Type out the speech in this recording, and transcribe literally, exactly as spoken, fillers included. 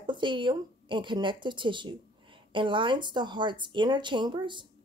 Epithelium and connective tissue, and lines the heart's inner chambers.